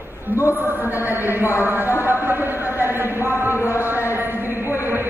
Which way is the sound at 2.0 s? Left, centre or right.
Right.